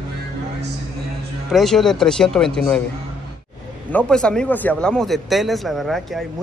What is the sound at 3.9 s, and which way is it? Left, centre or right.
Speech, centre.